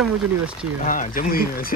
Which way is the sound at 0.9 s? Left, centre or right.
Left.